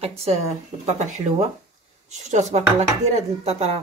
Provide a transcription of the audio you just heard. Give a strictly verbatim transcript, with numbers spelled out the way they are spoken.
لقيت البطاطا الحلوة، شفتوها تبارك الله كبيرة هاد البطاطا.